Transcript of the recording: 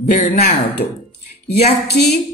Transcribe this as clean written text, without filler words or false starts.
Bernardo. E aqui.